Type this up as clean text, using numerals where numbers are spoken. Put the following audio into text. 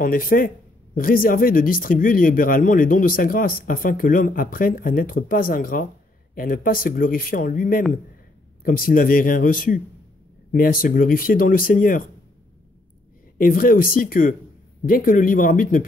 En effet réservé de distribuer libéralement les dons de sa grâce, afin que l'homme apprenne à n'être pas ingrat et à ne pas se glorifier en lui-même, comme s'il n'avait rien reçu, mais à se glorifier dans le Seigneur. Et vrai aussi que, bien que le libre arbitre ne